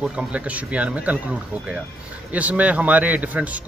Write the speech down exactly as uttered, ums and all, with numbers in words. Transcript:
Complex Shopian में conclude हो गया। इसमें हमारे डिफरेंट।